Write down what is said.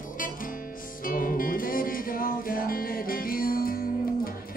So let it out and let it in.